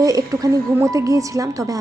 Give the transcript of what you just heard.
একটুখানি ঘুমোতে গিয়েছিলাম, তবে।